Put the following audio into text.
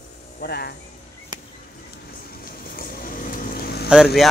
போடா. அதான் இருக்கிறியா?